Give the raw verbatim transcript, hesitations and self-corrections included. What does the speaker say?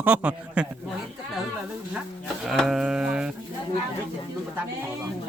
บ่เห็นก็เติมมาลืมฮะ เออ มันก็ตั้ง